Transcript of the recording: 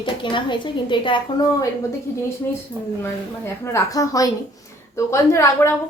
এটা কেনা হয়েছে, কিন্তু এটা এখনও এর মধ্যে কি জিনিস মানে এখনও রাখা হয়নি। তো কদিন ধরে রাখবো রাখবো।